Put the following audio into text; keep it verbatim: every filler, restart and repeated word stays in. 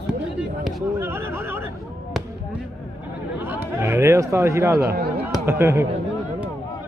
अरे उस्ताद शिराज़।